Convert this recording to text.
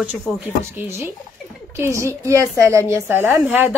تشوفوه كيفاش كيجي يا سلام يا سلام. هذا.